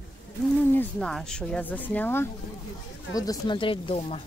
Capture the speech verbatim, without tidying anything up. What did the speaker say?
Ну, не знаю, что я засняла. Буду смотреть дома.